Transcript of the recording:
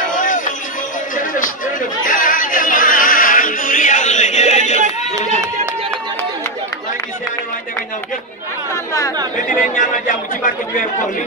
Maa ngi siyaare waa Ndiaganiao gépp te di leen ñaanal jàmm ci barke bi weeru koor bi.